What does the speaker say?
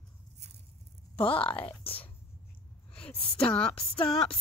But stomp, stomp,